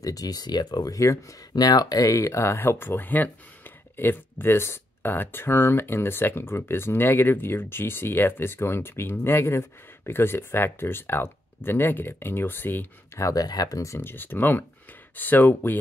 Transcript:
The GCF over here. Now, a helpful hint, if this term in the second group is negative, your GCF is going to be negative because it factors out the negative, and you'll see how that happens in just a moment. So we